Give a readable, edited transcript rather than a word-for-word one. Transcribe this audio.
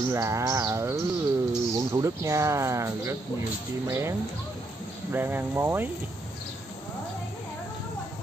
Lạ ở quận Thủ Đức nha, rất nhiều chim én đang ăn mối.